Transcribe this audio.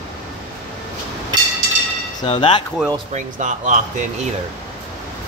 So that coil spring's not locked in either.